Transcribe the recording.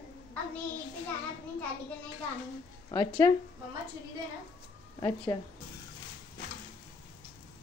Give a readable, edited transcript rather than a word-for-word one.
अपनी ईद पे जाना, अपनी शादी करने जाना। अच्छा। मम्मा, छुरी देना। अच्छा।